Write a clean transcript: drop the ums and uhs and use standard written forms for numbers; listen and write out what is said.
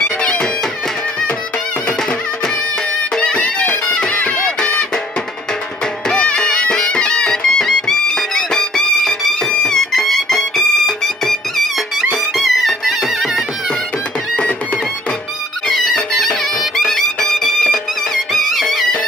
(no speech)